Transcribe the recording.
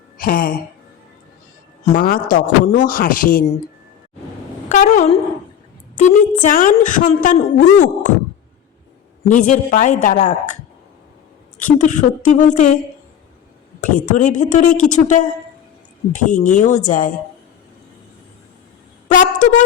হ্যাঁ, মা তখনও হাসেন, কারণ তিনি চান সন্তান উড়ুক, নিজের পায়ে দাঁড়াক। কিন্তু সত্যি বলতে ভেতরে ভেতরে কিছুটা ভেঙেও যায়। প্রাপ্তবয়স্ক।